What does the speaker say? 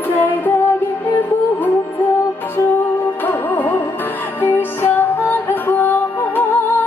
再大也不得住，雨下过。